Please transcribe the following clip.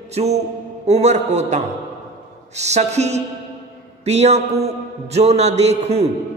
चू उमर कोता। सखी पिया को जो ना देखूं।